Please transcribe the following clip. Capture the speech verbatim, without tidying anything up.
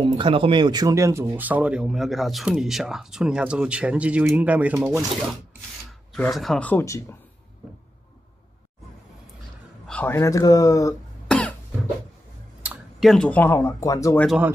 我们看到后面有驱动电阻烧了点，我们要给它处理一下啊，处理一下之后前机就应该没什么问题啊，主要是看后机。好，现在这个电阻换好了，管子我也装上。